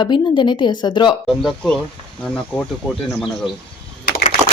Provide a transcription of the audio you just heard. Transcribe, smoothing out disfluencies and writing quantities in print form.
ಅಭಿನಂದನೆ ತಿಳಿಸಿದ್ರು. ತಂಡಕ್ಕೂ ನನ್ನ ಕೋಟಿ ಕೋಟಿ ನಮನಗಳು.